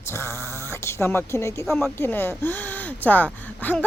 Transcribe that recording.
자, 기가 막히네, 기가 막히네. 자, 한.